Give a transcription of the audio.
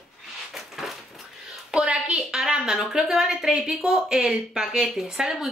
Por aquí, arándanos, creo que vale 3 y pico el paquete. Sale muy